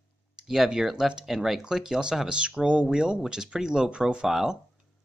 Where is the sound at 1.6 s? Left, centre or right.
Centre.